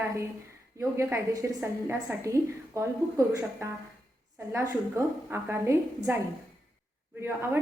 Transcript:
आहे. योग्य कायदेशीर सल्ल्यासाठी कॉल बुक करू शकता. सल्ला शुल्क आकारले जाईल. व्हिडिओ आवड.